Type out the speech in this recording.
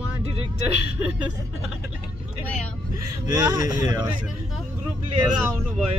उहाँ डिरेक्टर। ए ए ए हजुर। ग्रुप लिएर आउनुभयो।